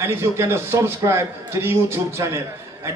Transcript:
And if you can just subscribe to the YouTube channel. And